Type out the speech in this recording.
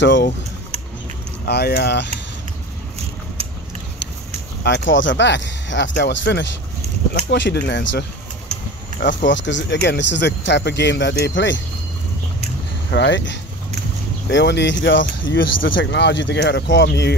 So I called her back after I was finished, and of course she didn't answer. Of course, because again, this is the type of game that they play, right? They'll use the technology to get her to call me.